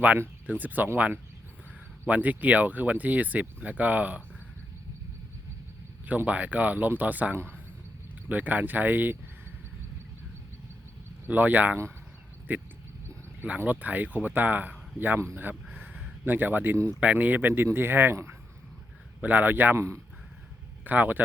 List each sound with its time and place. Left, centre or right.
0.4 s speech: right
6.1 s speech: right
7.3 s speech: right
8.3 s speech: right
11.3 s speech: right
15.4 s a sound: right
17.0 s speech: right
19.2 s speech: right
20.8 s speech: right